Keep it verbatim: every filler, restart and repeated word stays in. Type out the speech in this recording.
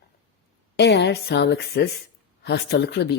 Eğer sağlıksız, hastalıklı bir